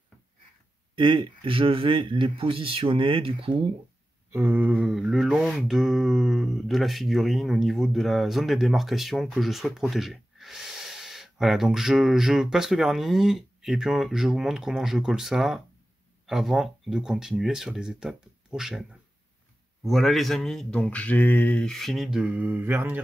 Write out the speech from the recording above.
Et je vais les positionner du coup le long de la figurine au niveau de la zone de démarcation que je souhaite protéger. Voilà, donc je passe le vernis et puis je vous montre comment je colle ça avant de continuer sur les étapes prochaines. Voilà les amis, donc j'ai fini de vernir.